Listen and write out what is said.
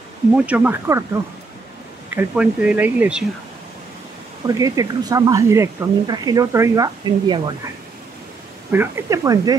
Mucho más corto que el puente de la iglesia, porque este cruza más directo, mientras que el otro iba en diagonal. Bueno, este puente